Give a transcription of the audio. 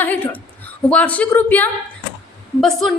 હેઠળ વાર્ષિક રૂપિયા 200.